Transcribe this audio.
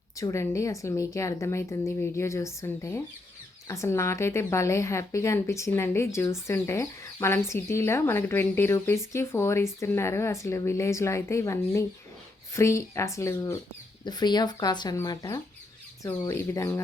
చూడండి, అసలు మీకే అర్థమవుతుంది వీడియో చూస్తుంటే. అసలు నాకైతే భలే హ్యాపీగా అనిపించిందండి చూస్తుంటే. మనం సిటీలో మనకు 20 రూపీస్కి 4 ఇస్తున్నారు. అసలు విలేజ్లో అయితే ఇవన్నీ ఫ్రీ, అసలు free of cost అనమాట. సో ఈ విధంగా.